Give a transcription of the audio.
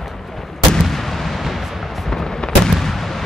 Quindi sarebbe stato.